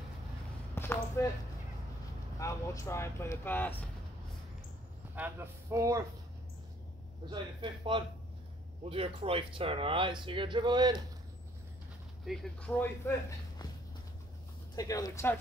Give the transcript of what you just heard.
Chop it, and we'll try and play the pass. And the fourth, or sorry, the fifth one, we'll do a Cruyff turn, all right? So you're gonna dribble in, you can Cruyff it, take another touch.